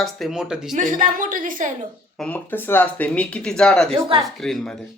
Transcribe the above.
असतंय, मोठं दिसतंय. मी सुद्धा मोठं दिसायलो. मग तसंच असतंय. मी किती जाडा दिसतो स्क्रीन मध्ये.